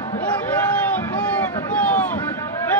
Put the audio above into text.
União do Povo!